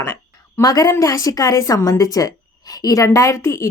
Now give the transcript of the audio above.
മകരം രാശിക്കാരെ സംബന്ധിച്ച് ഈ 2000.